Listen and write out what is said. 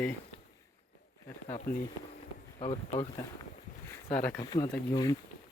तर आपण पाहू शकता, चारा कापून आता घेऊन.